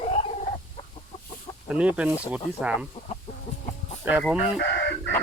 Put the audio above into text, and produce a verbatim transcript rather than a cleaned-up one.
อันนี้เป็นสูตรที่สาม แต่ผม